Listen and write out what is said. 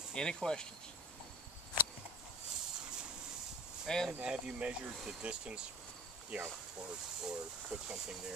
Any questions? And have you measured the distance, you know, or put something there?